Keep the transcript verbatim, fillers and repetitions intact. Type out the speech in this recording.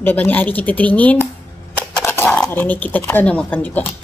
Udah banyak hari kita teringin. Hari ni kita kena makan juga.